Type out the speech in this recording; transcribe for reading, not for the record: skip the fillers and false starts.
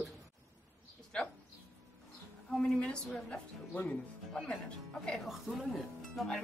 Ich glaube. How many minutes do we have left? 1 minute. 1 minute. Okay. Ach, so lange. Noch eine.